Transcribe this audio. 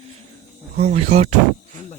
Oh my God.